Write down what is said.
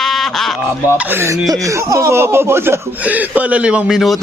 Haba pa nun eh. Bumaba pa daw. Wala 5 minuto.